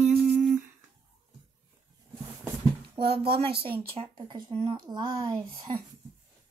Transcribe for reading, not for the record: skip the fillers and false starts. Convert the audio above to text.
Well, why am I saying chat? Because we're not live.